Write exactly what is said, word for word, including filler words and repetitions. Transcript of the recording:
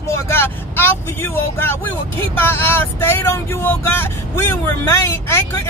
Lord God, off of you, oh God. We will keep our eyes stayed on you, oh God. We will remain anchored.